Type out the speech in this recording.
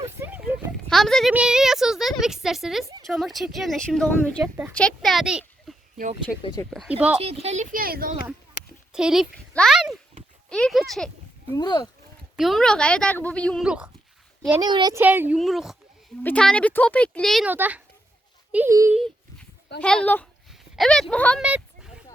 Hamzacığım, yeniliyorsunuz, ne demek istersiniz? Çomak çekeceğim de şimdi olmayacak da. Çek de hadi. Yok, çekme çekme. İbo. Telif yeyiz oğlum. Telif. Lan! İyi ki çek. Yumruk. Yumruk. Evet arkadaşlar, bu bir yumruk. Yeni üretilen yumruk. Bir tane bir top ekleyin o da. Hihi. Hello. Evet Muhammed.